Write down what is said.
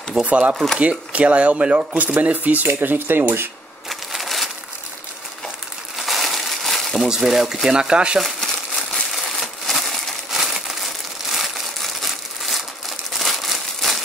Vou falar porque que ela é o melhor custo-benefício aí que a gente tem hoje. Vamos ver aí o que tem na caixa.